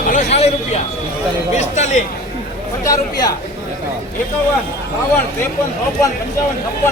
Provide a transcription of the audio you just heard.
હાલો, 40 રૂપિયા, 45, 50 રૂપિયા, 51, 52, 53, 54, 55, 56.